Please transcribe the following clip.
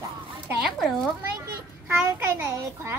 Kẽm được mấy cái hai cây này khoảng.